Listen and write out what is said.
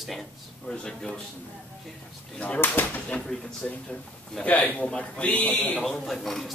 Dance. Or is a ghost in there? You ever play Just Dance where you can sing too? No. Okay. Little microphone. I've only played one Just